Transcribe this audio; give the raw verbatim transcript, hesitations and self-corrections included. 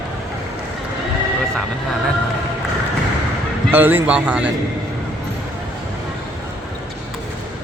เบอร์สามนั้นฮาแลนด์นะ เออร์ลิงบราวท์ฮาแลนด์